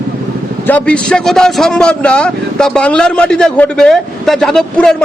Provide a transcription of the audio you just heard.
যা বিশ্বে কোথাও সম্ভব না তা বাংলার মাটিতে ঘটবে, তা যাদবপুরের।